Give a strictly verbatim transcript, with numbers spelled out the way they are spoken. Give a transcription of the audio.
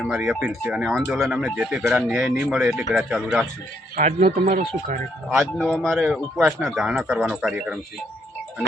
અમારી અપીલ છે અને આંદોલન અમે જેટલી ઘડા ન્યાય નહીં મળે એટલી ઘડા ચાલુ રાખશું. આજનો તમારો શું કાર્યક્રમ? આજનો અમારે ઉપવાસના ધારણા કરવાનો કાર્યક્રમ છે. અને